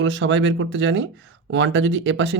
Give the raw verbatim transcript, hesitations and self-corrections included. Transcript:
সবাই বের করতে জানি। ওয়ানটা যদি এপাশে।